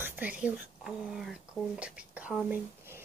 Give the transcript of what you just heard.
Videos are going to be coming.